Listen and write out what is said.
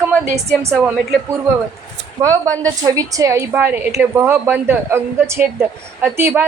દેશ્યમ સવમ એટલે પૂર્વવત. વહ બંધ છવિચ્છે અહિભારે એટલે વહ બંધ અંગછેદ અતિભાર.